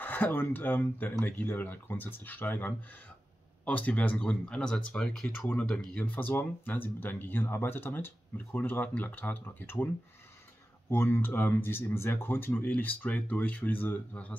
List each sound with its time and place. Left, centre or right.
0.0 s speech: left
10.9 s speech: left